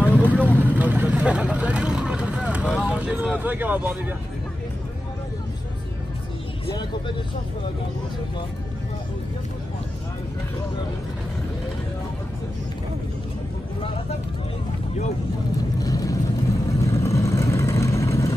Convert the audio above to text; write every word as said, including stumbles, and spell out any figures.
On va ranger nos trucs et on va boire des bières. Il y a la campagne de surf, on va ou pas? Yo.